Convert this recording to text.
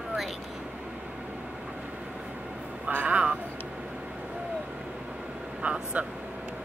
Leg. Wow. Awesome.